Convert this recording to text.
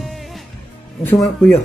Unsa man, kuya?